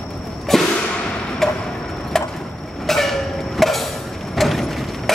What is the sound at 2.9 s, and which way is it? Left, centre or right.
Vehicle, centre.